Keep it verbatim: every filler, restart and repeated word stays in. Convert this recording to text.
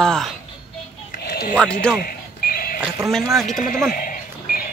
Wadidaw, ada permen lagi teman-teman.